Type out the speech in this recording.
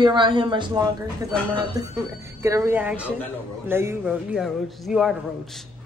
Be around here much longer because I'm gonna have to get a reaction. No, you got roaches. You are the roach.